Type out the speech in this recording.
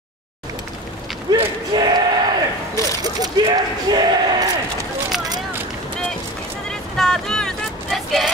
네, 인사드리겠습니다. 둘, 셋, Let's get.